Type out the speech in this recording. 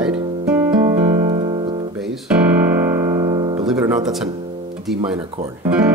With the bass. Believe it or not, that's a D minor chord.